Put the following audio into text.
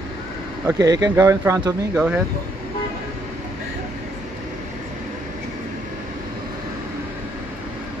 Okay, you can go in front of me. Go ahead.